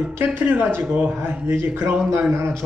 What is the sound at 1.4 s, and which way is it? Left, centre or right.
Speech, right.